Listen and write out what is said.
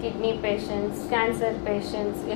Kidney patients, cancer patients.